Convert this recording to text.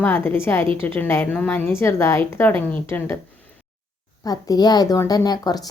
വാതിൽ ചാരിയിട്ടിട്ടുണ്ടായിരുന്നു. മഞ്ഞ് ചെറുതായിട്ട് തുടങ്ങിയിട്ടുണ്ട്. പത്തിരി ആയതുകൊണ്ട് തന്നെ കുറച്ച്.